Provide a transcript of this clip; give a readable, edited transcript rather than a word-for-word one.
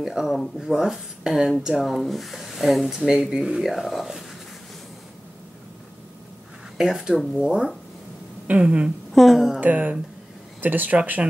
Rough and maybe after war. Mm-hmm. The destruction.